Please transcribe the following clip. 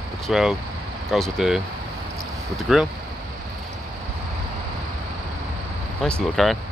Looks well, goes with the grille. Nice little car.